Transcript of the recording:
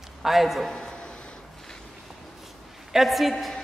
Also, er zieht.